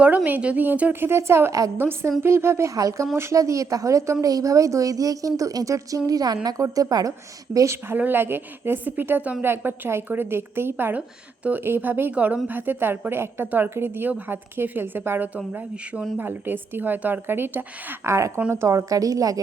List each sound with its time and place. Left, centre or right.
0.3 s a woman's voice: centre
2.7 s speech: right
3.2 s speech: right
7.9 s a woman's voice: right